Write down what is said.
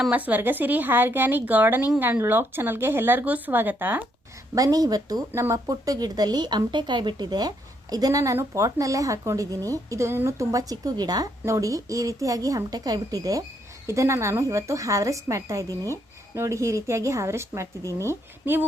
ನಮ್ಮ ಸ್ವರ್ಗಸಿರಿ organic gardening and vlog ಚಾನಲ್ಗೆ ಎಲ್ಲರಿಗೂ ಸ್ವಾಗತ. ಬನ್ನಿ, ಇವತ್ತು ನಮ್ಮ ಪುಟ್ಟ ಗಿಡದಲ್ಲಿ ಅಮಟೆಕಾಯಿ ಬಿಟ್ಟಿದೆ. ಇದನ್ನು ನಾನು ಪಾಟ್ನಲ್ಲೇ ಹಾಕ್ಕೊಂಡಿದ್ದೀನಿ. ಇದು ಇನ್ನು ತುಂಬ ಚಿಕ್ಕ ಗಿಡ. ನೋಡಿ, ಈ ರೀತಿಯಾಗಿ ಅಮಟೆಕಾಯಿ ಬಿಟ್ಟಿದೆ. ಇದನ್ನು ನಾನು ಇವತ್ತು ಹಾರ್ವೆಸ್ಟ್ ಮಾಡ್ತಾ ಇದ್ದೀನಿ. ನೋಡಿ, ಈ ರೀತಿಯಾಗಿ ಹಾರ್ವೆಸ್ಟ್ ಮಾಡ್ತಿದ್ದೀನಿ. ನೀವು.